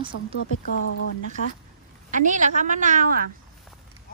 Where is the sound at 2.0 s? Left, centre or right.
Right.